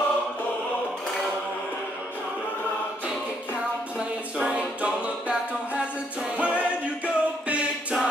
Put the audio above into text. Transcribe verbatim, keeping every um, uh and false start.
Make it count, play it straight, don't look back, don't hesitate. When you go big time.